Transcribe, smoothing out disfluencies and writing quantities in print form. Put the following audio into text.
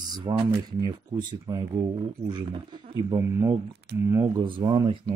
Званых не вкусит моего ужина, ибо много, много званых, но